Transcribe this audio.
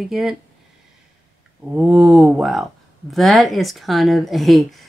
Get. Oh, wow. That is kind of a